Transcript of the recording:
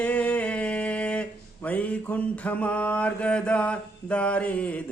ವೈಕುಂಠ ಮಾರ್ಗದ ದಾರಿ.